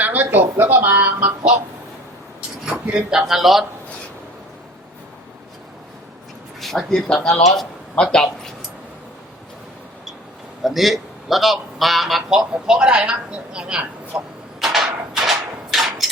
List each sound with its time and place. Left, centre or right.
0.0 s speech: right
2.8 s a man's voice: centre
6.6 s speech: centre
10.6 s a man's voice: centre
14.6 s a sound: centre